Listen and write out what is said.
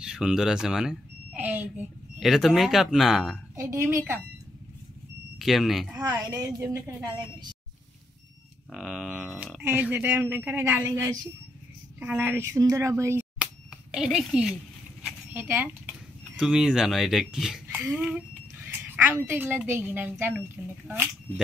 সুন্দর আছে মানে? এই যে। এটা তো মেকআপ না? এটাই মেকআপ। কেমনে? হ্যাঁ, এটা যেমনি করে গালে ঘষি। এই যেটা এমনি করে গালে ঘষি, কালার সুন্দর হবে। এটা কি? এটা তুমি জানো এটা কি? আমি তো এগুলা দেখি না, আমি জানো কেমনে?